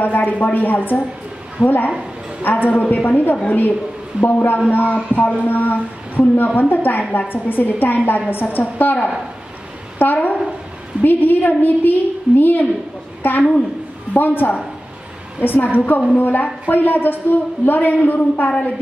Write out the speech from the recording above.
अगाडि बढिहाल्छ होला। आज रोपे पनि त भोलि बौराउन, फल्न, फुल्न पनि त टाइम लाग्छ, त्यसैले टाइम लाग्न सक्छ। तर विधि र नीति नियम कानुन बन्छ, यसमा ढुक्क हुनुहोला। पहिला जस्तो लर्याङ लुरुङ पाराले।